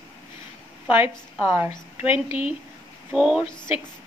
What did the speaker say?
5 are 20, 4 6.